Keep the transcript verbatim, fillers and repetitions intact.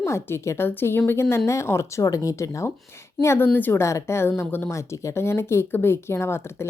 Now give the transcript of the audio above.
മാറ്റി വയ്ക്കുക കേട്ടോ. അത് ചെയ്യുമ്പോഴേക്കും തന്നെ ഉറച്ചു തുടങ്ങിയിട്ടുണ്ടാവും. ഇനി അതൊന്ന് ചൂടാറട്ടെ, അത് നമുക്കൊന്ന് മാറ്റി വയ്ക്കാം കേട്ടോ. ഞാൻ കേക്ക് ബേക്ക് ചെയ്യണ പാത്രത്തിൽ.